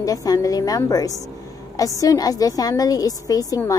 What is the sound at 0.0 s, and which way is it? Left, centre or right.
A woman's voice, centre.